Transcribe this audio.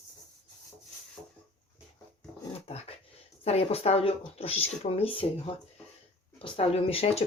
Отак. Зараз я поставлю трошечки помісю його, поставлю в мішечок.